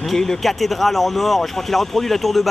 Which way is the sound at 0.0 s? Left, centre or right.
Centre.